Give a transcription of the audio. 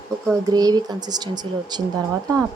ఒక గ్రేవీ కన్సిస్టెన్సీలో వచ్చిన తర్వాత.